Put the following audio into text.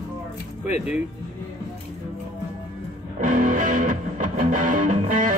Quit it, dude.